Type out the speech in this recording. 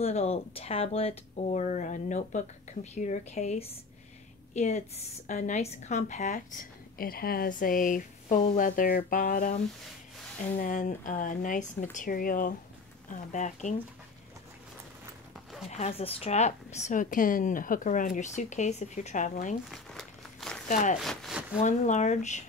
Little tablet or a notebook computer case. It's a nice compact. It has a faux leather bottom and then a nice material backing. It has a strap so it can hook around your suitcase if you're traveling. It's got one large